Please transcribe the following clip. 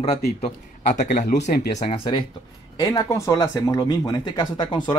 Ratito hasta que las luces empiezan a hacer esto. En la consola hacemos lo mismo. En este caso esta consola